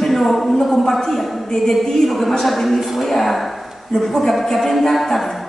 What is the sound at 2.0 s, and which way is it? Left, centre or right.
A woman's voice, centre.